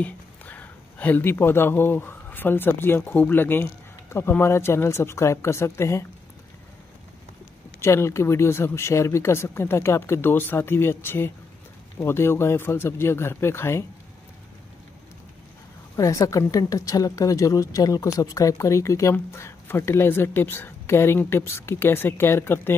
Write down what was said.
Healthy पौधा हो, फल सब्जियां खूब लगें, तो आप हमारा चैनल सब्सक्राइब कर सकते हैं। चैनल के वीडियोस हम शेयर भी कर सकते हैं ताकि आपके दोस्त साथी भी अच्छे पौधे उगाएं, फल सब्जियां घर पे खाएं। और ऐसा कंटेंट अच्छा लगता है तो ज़रूर चैनल को सब्सक्राइब करिए, क्योंकि हम fertiliser tips, caring tips की कैसे केयर करते हैं।